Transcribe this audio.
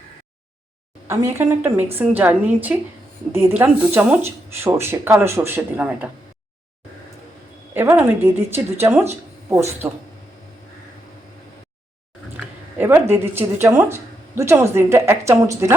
আমি এখানে একটা মিক্সিং জার নিয়েছি, দিয়ে দিলাম 2 চামচ সর্ষে, কালো সর্ষে দিলাম এটা। এবার আমি দিয়ে দিচ্ছি 2 চামচ পোস্ত। এবার দিয়ে দিচ্ছি 2 চামচ, 2 চামচ দিনটা 1 চামচ দিলাম।